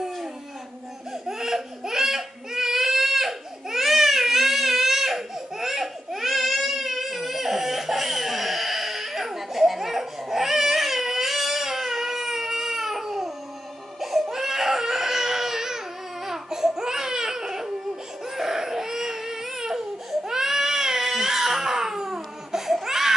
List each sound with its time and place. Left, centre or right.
1.2 s baby cry: centre
14.3 s crying: centre
16.3 s a sound: centre
18.3 s baby cry: centre